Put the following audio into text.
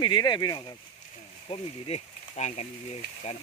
มีดีเลยพี่น้องครับ คมอีดีเด้ต่างกันอีดีการ